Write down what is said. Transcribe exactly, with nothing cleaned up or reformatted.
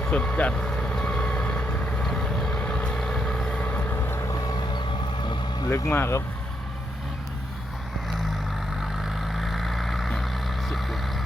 สุดจัด ลึกมากครับ สุด